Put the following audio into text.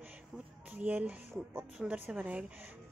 बहुत रियल, बहुत सुंदर से बनाया गया।